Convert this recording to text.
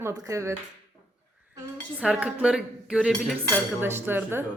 Evet. Sarkıkları görebilirse arkadaşlar da.